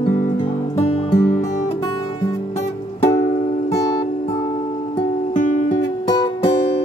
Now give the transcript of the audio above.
(no speech)